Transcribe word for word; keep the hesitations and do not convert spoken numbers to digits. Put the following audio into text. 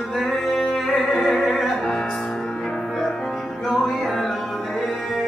There, swimming ferry, go yellow there.